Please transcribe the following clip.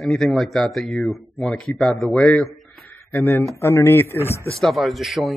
Anything like that that you want to keep out of the way. And then underneath is the stuff I was just showing